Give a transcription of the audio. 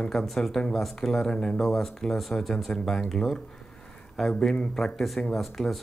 Consultant vascular and endovascular surgeons in Bangalore. I've been practicing vascular